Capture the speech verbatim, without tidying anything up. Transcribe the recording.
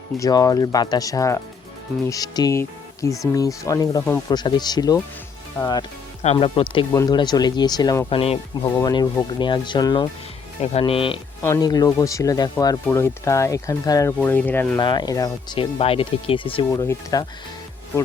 জল, বাতাসা, মিষ্টি, কিশমিশ, অনেক রকম প্রসাদী ছিল। আর আমরা প্রত্যেক বন্ধুরা চলে গিয়েছিলাম ওখানে ভগবানের ভোগ নেওয়ার জন্য। এখানে অনেক লোকও ছিল দেখো। আর পুরোহিতরা এখানকার আর পুরোহিতরা না, এরা হচ্ছে বাইরে থেকে এসেছে পুরোহিতরা।